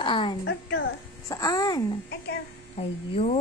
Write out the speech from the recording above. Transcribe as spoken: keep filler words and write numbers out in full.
Saan? Ito. Saan? Ito. Ayun.